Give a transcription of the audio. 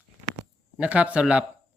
นะครับสำหรับ